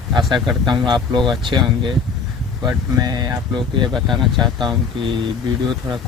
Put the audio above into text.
आशा करता हूँ आप लोग अच्छे होंगे। बट मैं आप लोगों को ये बताना चाहता हूँ कि वीडियो थोड़ा।